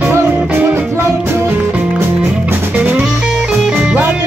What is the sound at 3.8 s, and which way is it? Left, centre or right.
Music, right.